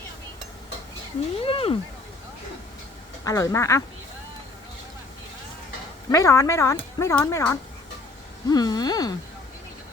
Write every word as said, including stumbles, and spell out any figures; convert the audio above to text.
อืม อร่อยมากอ่ะ ไม่ร้อนไม่ร้อน ไม่ร้อนไม่ร้อน หืม